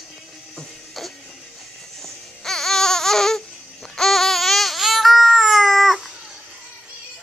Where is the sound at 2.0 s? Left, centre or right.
Centre.